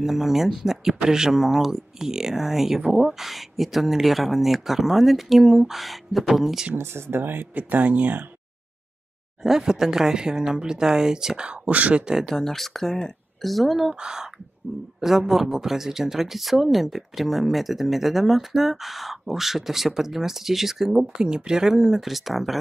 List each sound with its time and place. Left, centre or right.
0.0 s speech: centre
6.7 s speech: right
9.4 s speech: centre
11.6 s speech: right
12.0 s speech: centre
12.3 s speech: centre
13.9 s speech: centre